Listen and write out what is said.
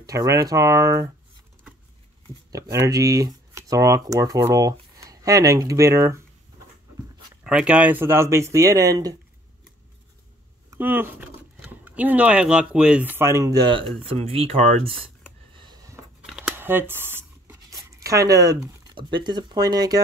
Tyranitar, Energy, Zoroark, Wartortle, and Incubator. Alright guys, so that was basically it, and even though I had luck with finding some V cards, it's kind of a bit disappointing, I guess.